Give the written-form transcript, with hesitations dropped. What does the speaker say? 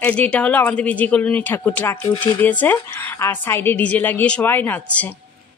এই যে এটা হলো আমাদের বিজি কলোনি ঠাকুর, ট্রাকে উঠিয়ে দিয়েছে, আর সাইডে ডিজে লাগিয়ে সবাই নাচছে।